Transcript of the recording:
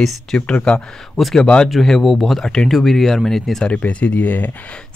इस चैप्टर का। उसके बाद जो है वो बहुत अटेंटिव भी रही, यार मैंने इतने सारे पैसे दिए हैं।